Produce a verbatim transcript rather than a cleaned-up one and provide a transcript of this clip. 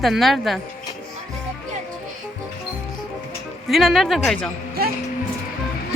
Nereden? Nereden? Lina, nereden kayacaksın? Gel.